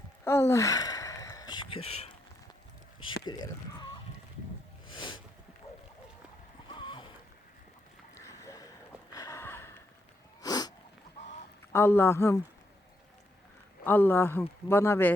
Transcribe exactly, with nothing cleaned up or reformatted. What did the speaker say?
Allah şükür. Şükür yarabbim. Allah'ım, Allah'ım bana ve